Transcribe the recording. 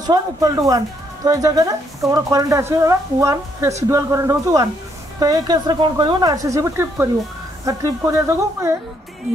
1 equal to 1। ତ ଏ ଜାଗାରେ ତୁମର କରେଣ୍ଟ ଆସିଗଲା 1, ରେସିଡୁଆଲ୍ କରେଣ୍ଟ ହେଉଛି 1। ତ ଏ କେସ୍ରେ କ'ଣ କରିବ ନା RCCB trip କରିବ। ଆଉ ଟ୍ରିପ୍ କରିବା ଯୋଗୁଁ।